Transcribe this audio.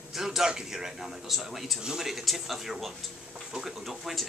It's a little dark in here right now, Michael, so I want you to illuminate the tip of your wand. Focus. Oh, don't point it.